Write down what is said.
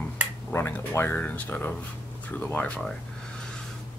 Running it wired instead of through the Wi-Fi.